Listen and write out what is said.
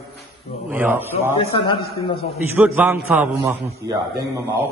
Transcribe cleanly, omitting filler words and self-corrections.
Ja. Gestern hatte ich den das auch. Ich würde Wagenfarbe machen. Ja, denken wir mal auch.